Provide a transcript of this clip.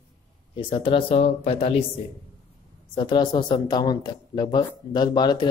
ये 1745 से 1757 तक लगभग 10, 12, 13।